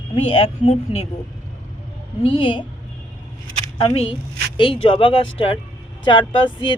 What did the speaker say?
আমি এক মুঠ নেব, নিয়ে আমি এই জবা গাছটার চারপাশ দিয়ে।